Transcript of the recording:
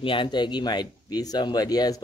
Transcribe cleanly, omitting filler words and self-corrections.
Me and Teggy might be somebody else.